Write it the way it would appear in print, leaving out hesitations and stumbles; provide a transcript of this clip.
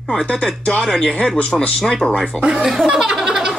Oh, I thought that dot on your head was from a sniper rifle.